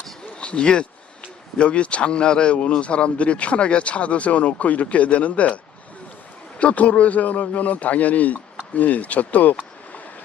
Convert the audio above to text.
이게 여기 장나라에 오는 사람들이 편하게 차도 세워놓고 이렇게 해야 되는데, 저 도로에 세워놓으면은 당연히 저또.